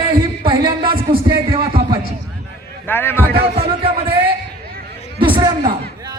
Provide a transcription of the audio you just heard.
ही पहिल्यांदाच कुस्ती आहे देवा थापाची. खटाव तालुक्यामध्ये दुसऱ्यांदा.